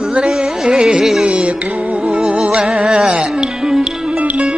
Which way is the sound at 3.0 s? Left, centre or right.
Centre.